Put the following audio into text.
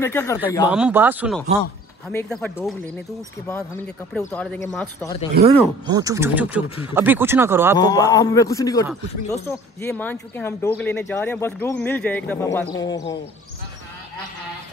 मैं क्या करता यार? मामू बात सुनो। हाँ। हम एक दफा डॉग लेने तो उसके बाद हम इनके कपड़े उतार देंगे, मास्क उतार देंगे। हाँ चुप चुप चुप चुप, अभी कुछ ना करो आपको। हाँ, मैं कुछ नहीं करता, कुछ भी नहीं। दोस्तों ये मान चुके हैं हम डॉग लेने जा रहे हैं, बस डॉग मिल जाए एक दफा बस।